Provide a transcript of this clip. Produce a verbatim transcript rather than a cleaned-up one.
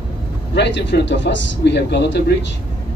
Right in front of us, we have Galata Bridge.